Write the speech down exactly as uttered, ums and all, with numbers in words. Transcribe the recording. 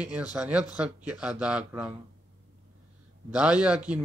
انسانیت خپ کې ادا کړم. دا یقین.